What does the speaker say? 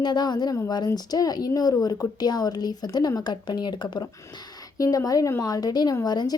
சின்னதாக வந்து நம்ம வரைஞ்சிட்டு இன்னொரு ஒரு குட்டியாக ஒரு லீஃப் வந்து நம்ம கட் பண்ணி எடுக்க போகிறோம். இந்த மாதிரி நம்ம ஆல்ரெடி நம்ம வரைஞ்சி.